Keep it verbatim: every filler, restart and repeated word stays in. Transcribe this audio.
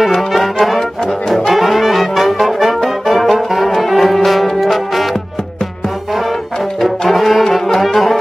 (no speech)